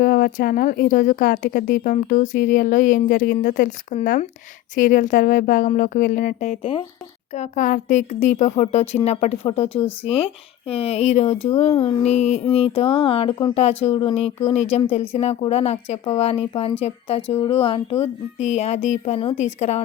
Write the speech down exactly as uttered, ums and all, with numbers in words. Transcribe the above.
Our channel. ఈరోజు కార్తీక దీపం two సీరియల్లో ఏం జరిగిందో తెలుసుకుందాం. సీరియల్ తర్వాయి భాగంలోకి వెళ్ళినట్టయితే కార్తీక్ దీప ఫోటో, చిన్నప్పటి ఫోటో చూసి, ఈరోజు నీ నీతో ఆడుకుంటా చూడు, నీకు నిజం తెలిసినా కూడా నాకు చెప్పవా, నీ పని చెప్తా చూడు అంటూ ఆ దీపను తీసుకురావడం.